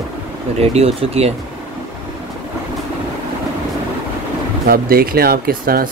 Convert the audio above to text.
Ready हो चुकी है। अब देख लें आप किस तरह।